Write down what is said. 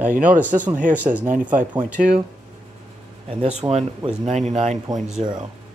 Now you notice this one here says 95.2 and this one was 99.0.